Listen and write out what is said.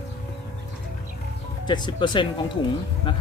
70%ของถุงนะ